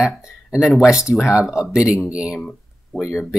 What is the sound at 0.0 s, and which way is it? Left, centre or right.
Speech, centre.